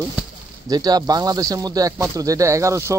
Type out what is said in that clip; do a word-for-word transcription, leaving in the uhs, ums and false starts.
যেটা বাংলাদেশের মধ্যে একমাত্র, যেটা এগারোশো।